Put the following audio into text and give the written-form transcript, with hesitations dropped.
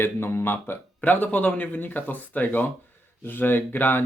Jedną mapę. Prawdopodobnie wynika to z tego, że gra